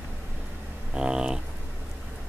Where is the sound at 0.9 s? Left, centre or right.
Centre.